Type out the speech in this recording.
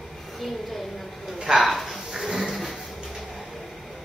英文真係英文。 Cat.